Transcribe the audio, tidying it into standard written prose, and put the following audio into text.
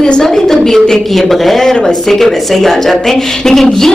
सारी तरबियतें किए बगैर वैसे के वैसे ही आ जाते हैं। लेकिन ये